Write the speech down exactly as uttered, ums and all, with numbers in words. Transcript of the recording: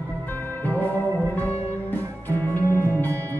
No way to.